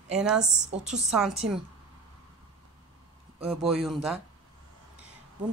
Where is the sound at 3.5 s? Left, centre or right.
Centre.